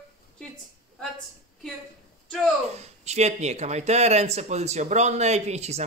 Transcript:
Jitsu, Hachi, Kyu, Ju. Świetnie, kamaite, ręce w pozycji obronnej, pięści.